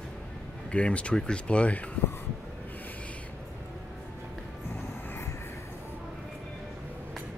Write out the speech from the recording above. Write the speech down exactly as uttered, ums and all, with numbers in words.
Games tweakers play.